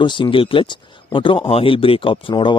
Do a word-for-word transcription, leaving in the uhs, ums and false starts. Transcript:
Single clutch மற்றும் oil break ஆப்ஷனோட.